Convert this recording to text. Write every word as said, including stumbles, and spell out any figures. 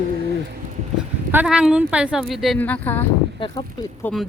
ถ้าทางนู้นไปสวีเดนนะคะ แต่เขาปิดพรม